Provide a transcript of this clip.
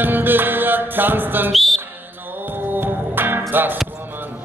Be a constant pain, oh, that woman.